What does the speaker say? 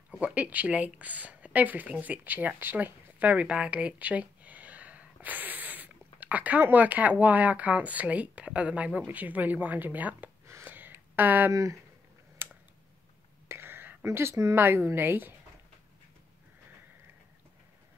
I've got itchy legs. Everything's itchy actually. Very badly itchy. I can't work out why I can't sleep at the moment, which is really winding me up. I'm just moany.